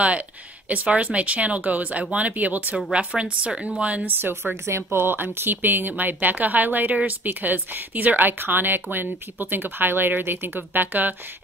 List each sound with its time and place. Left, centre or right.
0.8 s speech: right
2.9 s speech: right
3.5 s speech: centre
3.8 s speech: right
4.6 s speech: right